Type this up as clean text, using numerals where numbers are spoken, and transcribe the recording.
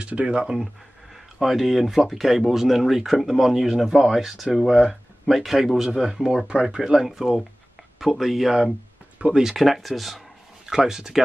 To do that on ID and floppy cables and then recrimp them on using a vise to make cables of a more appropriate length, or put these connectors closer together.